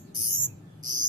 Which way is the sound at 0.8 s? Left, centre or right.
Right.